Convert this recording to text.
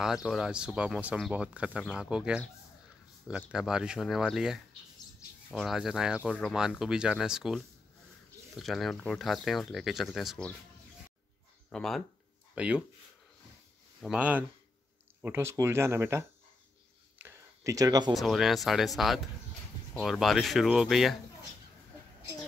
रात और आज सुबह मौसम बहुत ख़तरनाक हो गया है, लगता है बारिश होने वाली है। और आज अनाया को और रोमान को भी जाना है स्कूल, तो चलें उनको उठाते हैं और लेके चलते हैं स्कूल। रोमान भैयू, रोमान उठो, स्कूल जाना बेटा। टीचर का फ़ोन। हो रहे हैं 7:30 और बारिश शुरू हो गई है।